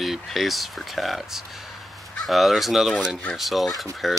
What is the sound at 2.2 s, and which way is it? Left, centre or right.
Speech, centre.